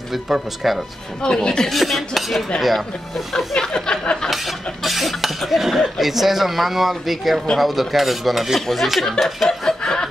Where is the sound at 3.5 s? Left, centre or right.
Centre.